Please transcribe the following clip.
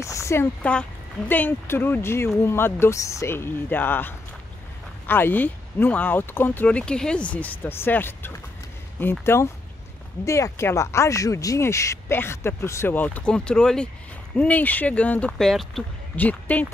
Sentar dentro de uma doceira. Aí não há autocontrole que resista, certo? Então, dê aquela ajudinha esperta para o seu autocontrole, nem chegando perto de